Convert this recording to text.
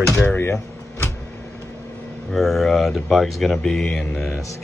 Area where the bike's gonna be and